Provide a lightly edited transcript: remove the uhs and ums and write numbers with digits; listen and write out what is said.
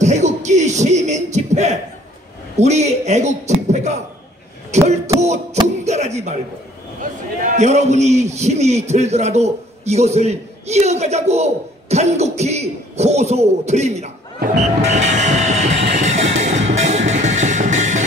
태극기 시민 집회, 우리 애국 집회가 결코 중단하지 말고 여러분이 힘이 들더라도 이것을 이어가자고 간곡히 호소드립니다.